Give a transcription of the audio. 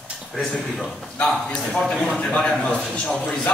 respectivă? Da, este foarte bună întrebarea noastră. Deci autorizația